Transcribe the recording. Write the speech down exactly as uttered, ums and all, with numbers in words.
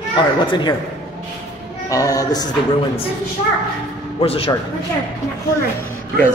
All right, what's in here? Oh, this is the ruins. There's a shark. Where's the shark? Right there, in that corner. You guys.